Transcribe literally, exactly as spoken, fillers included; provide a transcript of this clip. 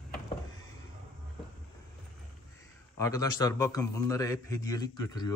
Arkadaşlar bakın, bunları hep hediyelik götürüyor.